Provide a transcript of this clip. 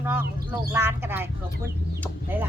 น้องลูกหลานก็ได้ ขอบคุณหล